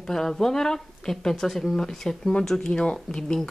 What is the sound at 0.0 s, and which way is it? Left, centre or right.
Speech, centre.